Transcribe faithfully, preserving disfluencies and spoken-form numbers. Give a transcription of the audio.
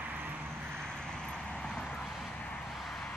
(no speech)